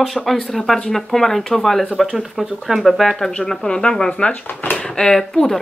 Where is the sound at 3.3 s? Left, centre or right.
Centre.